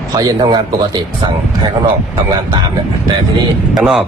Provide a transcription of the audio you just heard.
พอเย็นทำงานปกติสั่งให้ข้างนอกทำงานตามเนี่ยแต่ทีนี้ข้างนอก